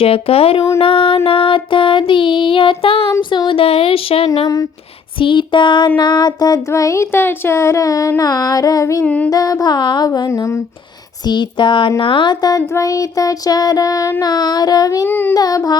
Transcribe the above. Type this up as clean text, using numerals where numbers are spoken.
కరుణానాథ దీయతాం Sudarshanam సీతానాథ ద్వైతచరణారవింద భావనం సీతానాథ ద్వైతచరణారవింద.